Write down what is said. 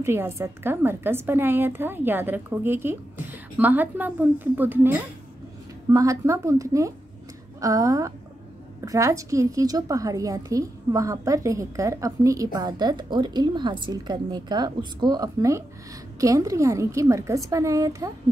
रियाजत का मरकज़ बनाया था। याद रखोगे कि महात्मा बुद्ध ने राजगीर की जो पहाड़ियाँ थी वहाँ पर रहकर अपनी इबादत और इल्म हासिल करने का उसको अपने केंद्र यानी कि मरकज़ बनाया था।